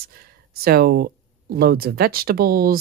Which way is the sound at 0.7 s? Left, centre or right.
Right.